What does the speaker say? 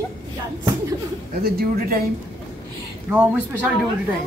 Duty time, Nabami special duty time.